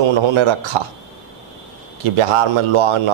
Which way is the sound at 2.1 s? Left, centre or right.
Right.